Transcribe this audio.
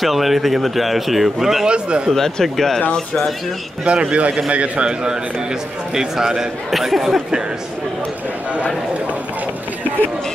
Film anything in the drive-thru. Where was that? So that took guts. McDonald's drive-thru? Better be like a Mega Charizard and he just hates on it. Like, well, who cares?